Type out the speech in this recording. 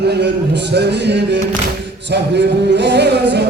Hüseyin'im, sahibi.